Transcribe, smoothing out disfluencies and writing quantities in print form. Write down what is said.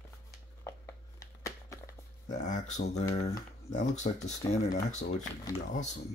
The axle there. That looks like the standard axle, which would be awesome.